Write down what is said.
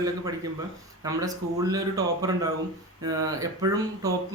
പഠിക്കുമ്പോൾ നമ്മുടെ സ്കൂളിലൊരു ടോപ്പർ ഉണ്ടാകും, എപ്പോഴും ടോപ്പ്.